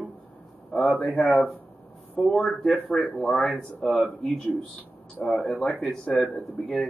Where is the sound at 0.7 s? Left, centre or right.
Centre.